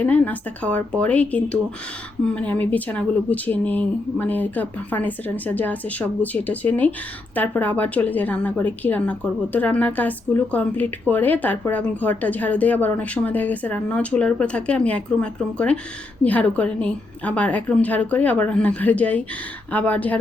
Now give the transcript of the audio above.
নেয়। নাস্তা খাওয়ার পরেই কিন্তু মানে আমি বিছানাগুলো গুছিয়ে নিই, মানে ফার্নিচার টার্নিচার যা আছে সব গুছিয়ে টুছিয়ে নেই। তারপর আবার চলে যাই রান্না করে, কী রান্না করব। তো রান্নার কাজগুলো কমপ্লিট করে তারপর আমি ঘরটা ঝাড়ু দিই। আবার অনেক সময় দেখা গেছে রান্নাও চুলার উপর থাকে, আমি এক রুম এক রুম করে ঝাড়ু করে নিই, আবার এক রুম ঝাড়ু করি, আবার রান্না করে যাই, আবার ঝাড়ু।